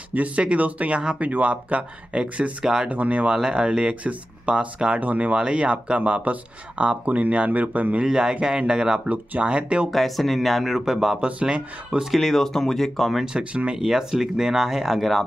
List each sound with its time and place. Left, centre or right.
0.4 s speech: right
2.6 s speech: centre
2.9 s speech: right
3.3 s speech: centre
4.0 s speech: right
4.6 s speech: right
5.0 s speech: right
5.3 s speech: right
8.0 s speech: centre
9.8 s speech: centre
11.2 s speech: right
12.1 s speech: centre
13.2 s speech: centre